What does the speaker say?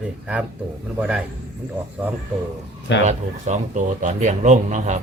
เลขสามตัวมันบ่ได้ มันออกสองตัว แต่ว่าถูกสองตัวตอนเลี้ยงลงเนาะครับ